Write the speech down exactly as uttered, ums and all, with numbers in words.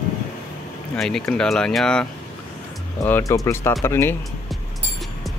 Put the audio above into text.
Nah, ini kendalanya eh, double starter ini.